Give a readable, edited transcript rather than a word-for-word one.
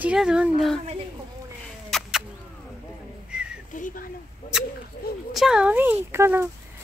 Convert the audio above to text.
Girotondo. Ciao piccolo.